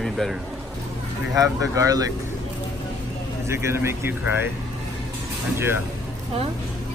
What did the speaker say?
Be better. We have the garlic. Is it gonna make you cry, Andrea? Huh?